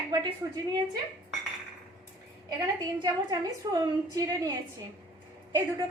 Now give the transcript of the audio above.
এক বাটি সুজি নিয়েছি, এখানে 3 চামচ আমি চিড়ে নিয়েছি। এই দুটো।